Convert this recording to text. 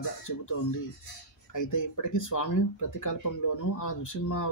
చెబుతోంది. అయితే ఇప్పటికీ స్వామి ప్రతికల్పంలోనూ ఆ నృసింహ.